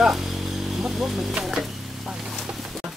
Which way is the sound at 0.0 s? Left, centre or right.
Centre.